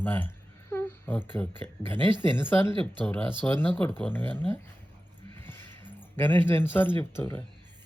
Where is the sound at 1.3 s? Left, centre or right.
Centre.